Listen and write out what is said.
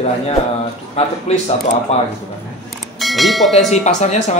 Istilahnya marketplace atau apa gitu kan. Jadi potensi pasarnya sangat.